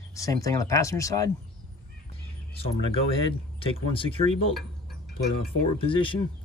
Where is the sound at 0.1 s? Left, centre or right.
Centre.